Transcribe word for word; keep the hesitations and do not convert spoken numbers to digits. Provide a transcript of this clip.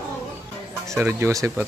Sir Joseph at